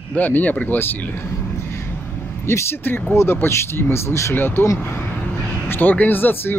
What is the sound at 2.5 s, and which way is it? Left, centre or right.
Speech, left.